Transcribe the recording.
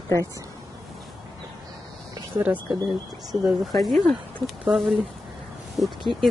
Летать. В прошлый раз, когда я сюда заходила, тут плавали утки и